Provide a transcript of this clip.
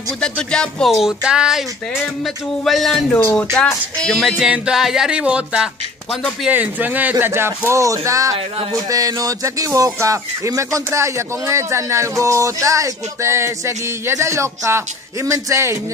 Gusta tu chapota y usted me sube la nota. Yo me siento allá arribota cuando pienso en esta chapota, porque usted no se equivoca y me contraya con esa nalgota y que usted se guille de loca y me enseñe.